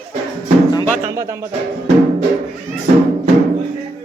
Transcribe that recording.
थांबा थांबा थांबा थांबा.